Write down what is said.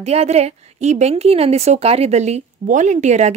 ಆದ್ರೆ ಈ ಬೆಂಕಿ ನಂದಿಸೋ ಕಾರ್ಯದಲ್ಲಿ ವಾಲಂಟಿಯರ್ ಆಗಿ.